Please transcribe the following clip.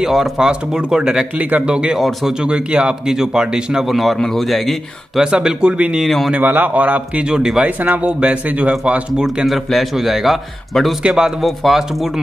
और fast boot को directly कर दोगे और सोचोगे कि आपकी जो पार्टीशन है वो नॉर्मल हो जाएगी, तो ऐसा बिल्कुल भी नहीं होने वाला। और आपकी जो डिवाइस है ना वो वैसे जो है फास्ट बूट के अंदर फ्लैश हो जाएगा, बट उसके बाद वो फास्ट बूट।